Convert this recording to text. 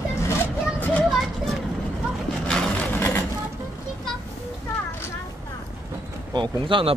어, 공사하나.